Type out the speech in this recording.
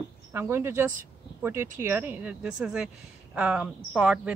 I'm going to just put it here. This is a pot with